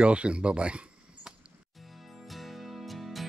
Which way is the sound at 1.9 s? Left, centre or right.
Centre.